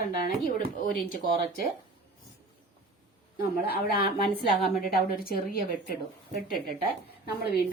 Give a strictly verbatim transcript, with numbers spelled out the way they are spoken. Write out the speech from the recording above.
ഉണ്ടാണെങ്കിൽ ഇവിടെ ഒരു ഇഞ്ച് കുറച്ച് നമ്മൾ അവിടെ ആ- മനസ്സിലാകാൻ വേണ്ടിയിട്ട് അവിടെ ഒരു ചെറിയ വെട്ടിടും. വെട്ടിട്ടിട്ട് നമ്മൾ വീണ്ടും.